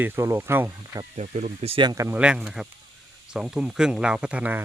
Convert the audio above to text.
ทั่วโลกเฮ้านะครับเดี๋ยวไปลุ้นไปเสี่ยงกันมื้อแรงนะครับ2 ทุ่มครึ่งลาวพัฒนา